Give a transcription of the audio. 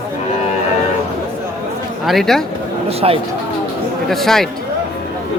আর এটা? 60। এটা 60।